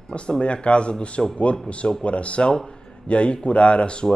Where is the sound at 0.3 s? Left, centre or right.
Left.